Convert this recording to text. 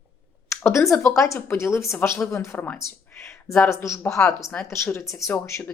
Один з адвокатів поділився важливою інформацією. Зараз дуже багато, знаєте, шириться всього щодо.